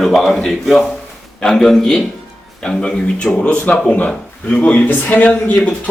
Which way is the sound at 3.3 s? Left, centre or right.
Left.